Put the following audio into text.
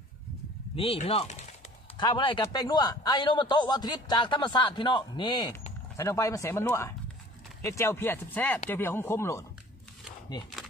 ນີ້ພີ່ນ້ອງ ຂາດບໍ່ໄດ້ກັບແປ້ງນົວອາຍິໂນໂມໂຕະ ວັດຖຸດິບຈາກທຳມະຊາດພີ່ນ້ອງ. ນີ້ ໃສ່ລົງໄປມັນແຊບມັນນົວ ເຮັດແຈ່ວເພຍແຊບໆ ແຈ່ວເພຍຂົມໆໂລດ. ນີ້.